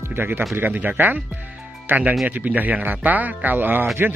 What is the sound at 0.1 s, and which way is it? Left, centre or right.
Speech, right.